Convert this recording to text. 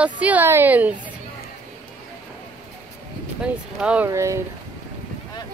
Sea lions. I need some Powerade.